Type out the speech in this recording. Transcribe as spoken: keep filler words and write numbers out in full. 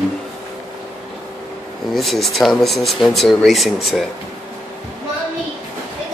And this is Thomas and Spencer racing set. Mommy.